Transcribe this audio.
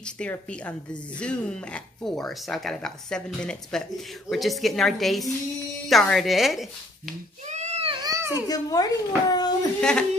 Therapy on the Zoom at 4. So I've got about 7 minutes, but we're just getting our day started. Say good morning, world.